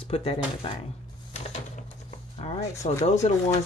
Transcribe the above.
Put that in the thing. All right, so those are the ones.